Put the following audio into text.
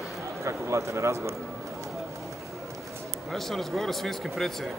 Kako gledate na razgovor? Ja sam razgovarao s finskim predsjednikom.